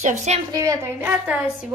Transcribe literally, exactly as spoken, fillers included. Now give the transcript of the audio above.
Все, всем привет, ребята! Сегодня